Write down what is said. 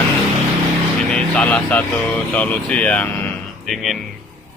Ini salah satu solusi yang ingin.